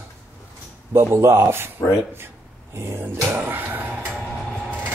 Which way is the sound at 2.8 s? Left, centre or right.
Right.